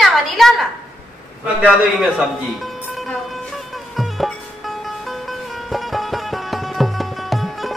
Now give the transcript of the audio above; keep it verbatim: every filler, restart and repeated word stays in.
बनी लाला। रख दो इमे सब्जी। हाँ।